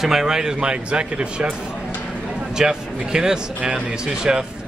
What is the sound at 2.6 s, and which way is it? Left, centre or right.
Speech, centre.